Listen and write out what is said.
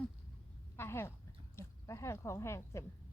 ปลาแห้ง ปลาแห้งของแห้งเต็ม